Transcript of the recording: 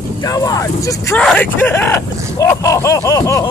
Come on, just crank it! Oh.